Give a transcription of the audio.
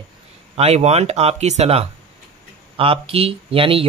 I want आपकी सलाह, आपकी यानी।